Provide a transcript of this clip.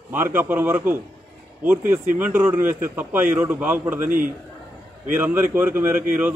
మార్కాపురం వరకు పూర్తిగా సిమెంట్ రోడ్డును వేస్తే తప్ప ఈ రోడ్డు బాగుపడదని వీరందరి కోరిక మేరకు ఈరోజు.